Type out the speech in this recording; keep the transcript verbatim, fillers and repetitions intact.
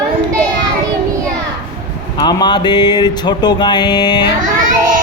আমাদের ছোট গাঁয়ে।